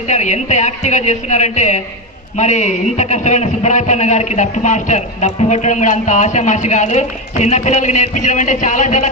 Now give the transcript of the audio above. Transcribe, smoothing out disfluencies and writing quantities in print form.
ఎంత యాక్టివ్గా చేస్తున్నారంటే మరి ఇంత కష్టమైన సుబ్బరాయపన్న గారికి డప్పు మాస్టర్, డప్పు కొట్టడం కూడా అంత ఆషామాషి కాదు. చిన్న పిల్లలకి నేర్పించడం అంటే చాలా చాలా.